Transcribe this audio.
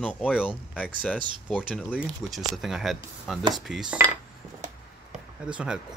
No oil excess, fortunately, which is the thing I had on this piece. And this one had